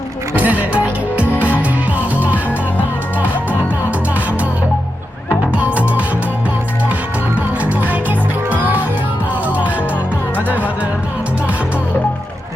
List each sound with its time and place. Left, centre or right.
0.3 s music: right
5.5 s music: right
8.4 s music: right